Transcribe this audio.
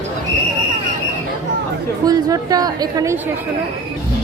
ফুলঝোড়টা এখানেই শেষ হলো।